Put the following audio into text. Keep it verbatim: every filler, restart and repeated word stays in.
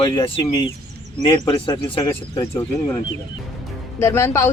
पाहिजे अशी मी नेर परिसरातील सगळ्या शेतकऱ्यांच्या वतीने विनंती करतो. दरम्यान पाऊस.